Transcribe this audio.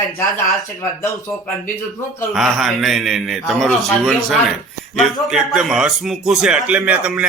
જાજા આશીર્વાદ દઉં છોકરાને, બીજું શું કરું? હા, નહીં નહીં નહીં, તમારું જીવન છે ને એકદમ હસમુખું છે, એટલે મેં તમને.